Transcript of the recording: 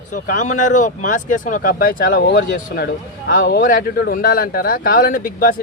So commoner mask వేసుకుని ఒక అబ్బాయి చాలా ఓవర్ చేస్తున్నాడు. ఆ ఓవర్ యాటిట్యూడ్ ఉండాలంటారా? కావాలని బిగ్ బాస్?